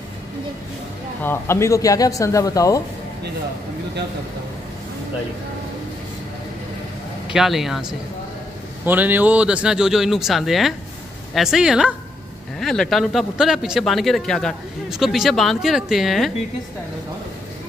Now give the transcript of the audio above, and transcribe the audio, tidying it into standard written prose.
हाँ, अम्मी को क्या क्या पसंद है बताओ। अम्मी को क्या पसंद है? बताइए क्या लें यहाँ से? उन्होंने वो दसना जो जो इन्हों पसंद है, ऐसा ही है ना? है लट्टा लुट्टा पुत्र है, पीछे बांध के रखा कर, इसको पीछे बांध के रखते हैं।